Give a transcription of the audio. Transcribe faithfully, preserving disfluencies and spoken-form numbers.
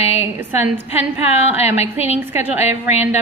My son's pen pal, I have my cleaning schedule, I have random.